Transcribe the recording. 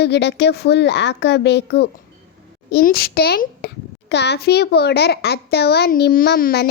ಗಿಡಕ್ಕೆ ಫುಲ್ ಹಾಕಬೇಕು. Instant coffee powder ಅಥವಾ ನಿಮ್ಮ ಮನೆ.